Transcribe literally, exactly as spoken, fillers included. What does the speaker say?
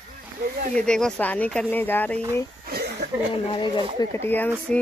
ये देखो सानी करने जा रही है। ये हमारे घर पे कटिया मशीन।